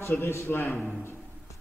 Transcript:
To this land.